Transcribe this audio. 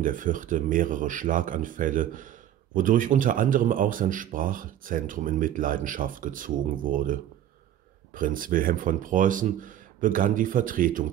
IV. Mehrere Schlaganfälle, wodurch unter anderem auch sein Sprachzentrum in Mitleidenschaft gezogen wurde. Prinz Wilhelm von Preußen begann die Vertretung.